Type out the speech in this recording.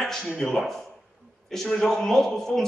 Action in your life. It should result in multiple forms.